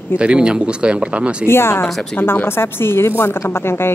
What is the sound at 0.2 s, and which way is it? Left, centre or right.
Speech, centre.